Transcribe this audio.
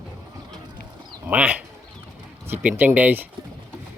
มา สิเป็นจังใด